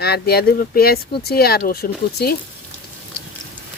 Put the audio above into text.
আর দিয়া দিব পেঁয়াজ কুচি আর রসুন কুচি।